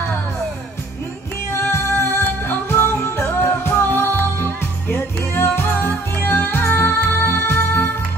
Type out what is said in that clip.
不惊风落雨，行着行。